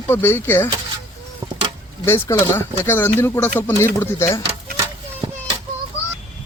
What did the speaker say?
ಸ್ವಲ್ಪ ಬೇಯಿಸ್ಕೊಳ್ಳೋಣ, ಯಾಕಂದ್ರೆ ಹಂದಿನೂ ಕೂಡ ಸ್ವಲ್ಪ ನೀರು ಬಿಡ್ತೈತೆ.